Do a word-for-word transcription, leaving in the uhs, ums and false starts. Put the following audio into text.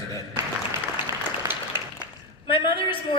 My mother is more